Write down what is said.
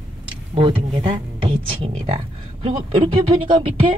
모든 게 다 대칭입니다. 그리고 이렇게 보니까 밑에.